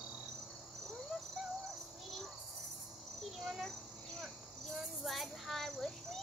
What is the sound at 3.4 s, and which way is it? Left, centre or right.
Cricket, centre.